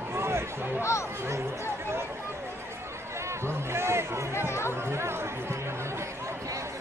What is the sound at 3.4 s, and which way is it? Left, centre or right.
Speech, right.